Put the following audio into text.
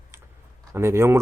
안내 내용물.